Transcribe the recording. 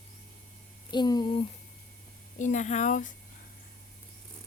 In a house.